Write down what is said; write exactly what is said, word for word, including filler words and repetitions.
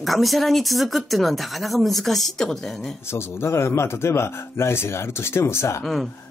がむしゃらに続くっていうのはなかなか難しいってことだよね。そうそう。だからまあ、例えば来世があるとしてもさ、うん。